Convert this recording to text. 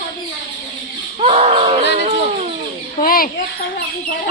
ભાઈ.